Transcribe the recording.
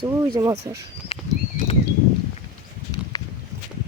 ওই যে মাছ।